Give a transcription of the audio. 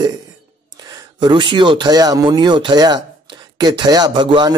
ઋષિઓ થયા, મુનિઓ થયા કે થયા ભગવાન.